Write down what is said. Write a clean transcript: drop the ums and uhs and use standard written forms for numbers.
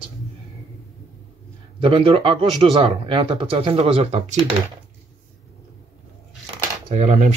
دابا نديرو à gauche de zéro et interpréter le résultat petit b. هي la même.